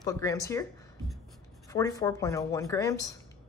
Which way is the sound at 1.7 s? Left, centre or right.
Centre.